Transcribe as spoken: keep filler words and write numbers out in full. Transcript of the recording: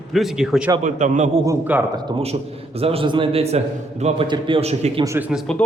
Плюсики хоча б там на Google картах, тому що завжди знайдеться два потерпівших, яким щось не сподобається.